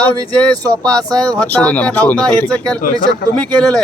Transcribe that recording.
हा विजय सोपा असा होता का सोडून द्या मग, सोडून द्या, नव्हता ह्याचं कॅल्क्युलेशन तुम्ही केलेलं आहे.